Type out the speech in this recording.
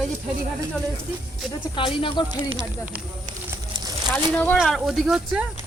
এই যে ফেরিঘাটে চলে এসেছি, এটা হচ্ছে কালীনগর ফেরিঘাট। দেখো কালীনগর, আর ওদিকে হচ্ছে